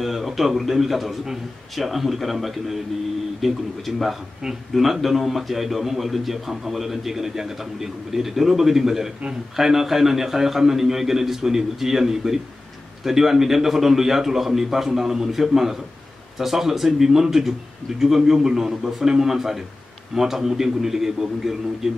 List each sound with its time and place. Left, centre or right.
0.0 s a man's voice: centre